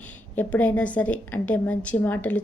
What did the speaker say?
ఎప్పుడైనా సరే అంటే మంచి మాటలు.